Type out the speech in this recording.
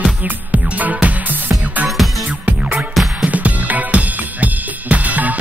(no speech)